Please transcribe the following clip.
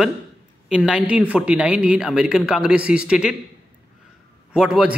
In 1949 in American Congress he stated what was